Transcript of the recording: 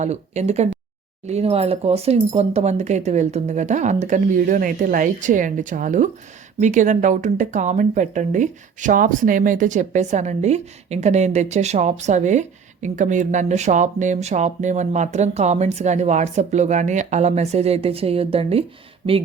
ఎందుకంటే తెలియని వాళ్ళ కోసం ఇంకొంతమందికి అయితే వెళ్తుంది కదా, అందుకని వీడియోని అయితే లైక్ చేయండి చాలు. మీకు ఏదైనా డౌట్ ఉంటే కామెంట్ పెట్టండి. షాప్స్ నేమ్ అయితే చెప్పేశానండి. ఇంకా నేను తెచ్చే షాప్స్ అవే. ఇంకా మీరు నన్ను shop name shop name అని మాత్రం కామెంట్స్ కానీ వాట్సాప్లో కానీ అలా మెసేజ్ అయితే చేయొద్దండి. మీ.